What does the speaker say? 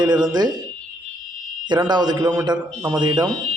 இருந்து 2வது கிலோமீட்டர் நமது இடம்.